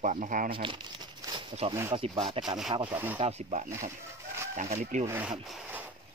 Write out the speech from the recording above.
กวาดมะพร้าวนะครับ กระสอบหนึ่ง90 บาท แต่กาบมะพร้าวกระสอบหนึ่ง90 บาทนะครับ ต่างกันริบลิ่วเลยนะครับ